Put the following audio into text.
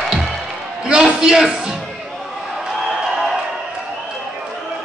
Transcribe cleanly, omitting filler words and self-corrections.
Gracias.